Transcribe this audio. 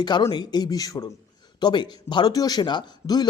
কারণেই এই বিস্ফোরণ। তবে ভারতীয় সেনা দুই।